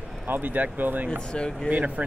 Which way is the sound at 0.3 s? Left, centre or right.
Right.